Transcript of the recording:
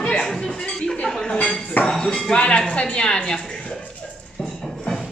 Vite et remue un peu. Voilà, très bien, Anya.